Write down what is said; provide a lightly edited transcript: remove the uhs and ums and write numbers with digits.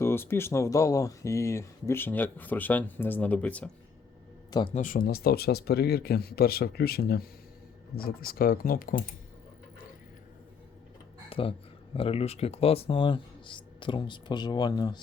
Успішно, вдало і більше ніяких втручань не знадобиться. Так, ну що, настав час перевірки. Перше включення. Затискаю кнопку. Так, релюшки клацнули. Струм споживання.